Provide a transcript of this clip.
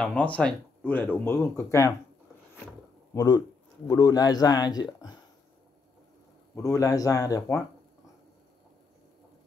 Nó xanh, đôi này độ mới còn cực cao. Một đôi lai da anh chị ạ. Một đôi lai da đẹp quá.